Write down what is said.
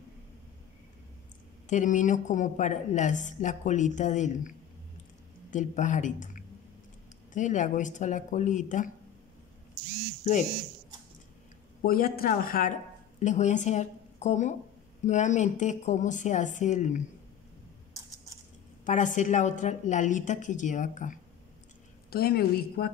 Termino como para la colita del pajarito. Entonces le hago esto a la colita. Luego voy a trabajar, les voy a enseñar nuevamente cómo se hace para hacer la otra, la alita que lleva acá. Entonces me ubico.